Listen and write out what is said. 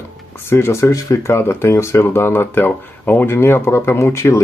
seja certificada, tenha o selo da Anatel, onde nem a própria Multilab